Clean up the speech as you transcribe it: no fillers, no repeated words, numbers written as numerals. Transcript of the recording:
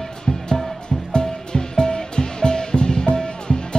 (no speech)